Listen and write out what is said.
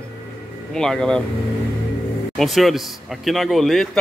Vamos lá, galera. Bom, senhores, aqui na goleta.